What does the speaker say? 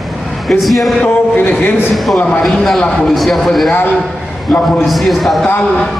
Es cierto que el Ejército, la Marina, la Policía Federal, la Policía Estatal,